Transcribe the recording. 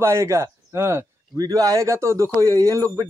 आएगा। हाँ, वीडियो आएगा तो देखो ये लोग भी।